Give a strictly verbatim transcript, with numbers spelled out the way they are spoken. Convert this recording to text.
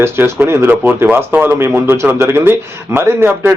Base చేసుకుని ఇందులో పూర్తి వాస్తవాలు మీ ముందుంచడం జరిగింది. మరిన్ని అప్డేట్.